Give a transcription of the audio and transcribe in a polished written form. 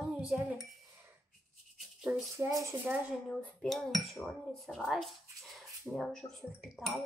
Не взяли. То есть я еще даже не успела ничего нарисовать. У меня уже все впиталось.